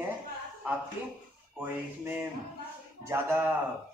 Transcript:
है आपकी, कोई इसमें ज़्यादा।